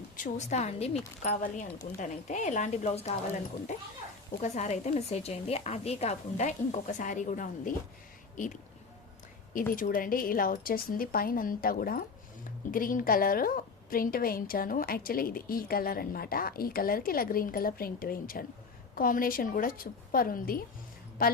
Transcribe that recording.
చూస్తా అండి. మీకు కావాలి అనుకుంటానైతే, ఎలాంటి బ్లౌజ్ కావాలనుకుంటే ఒకసారి అయితే మెసేజ్ చేయండి. అదే కాకుండా ఇంకొక శారీ కూడా ఉంది. ఇది చూడండి, ఇలా వచ్చేసింది. పైన అంతా కూడా green colour print వేయించాను. యాక్చువల్లీ ఇది ఈ కలర్ అనమాట. ఈ కలర్కి ఇలా green colour print వేయించాను. కాంబినేషన్ కూడా సూపర్ ఉంది.